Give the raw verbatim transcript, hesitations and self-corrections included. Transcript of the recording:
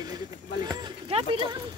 Grabe lang.